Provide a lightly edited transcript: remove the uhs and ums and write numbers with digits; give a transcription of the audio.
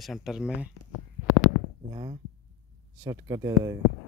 Centre में यहाँ set कर दिया जाएगा।